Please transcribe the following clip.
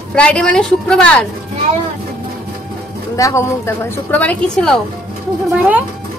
Friday মানে শুক্রবার। দেখো মুখ দেখো, শুক্রবারে কি ছিল? শুক্রবারে।